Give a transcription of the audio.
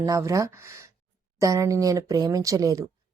అన్నావురా? తనని నేను ప్రేమించలేదు.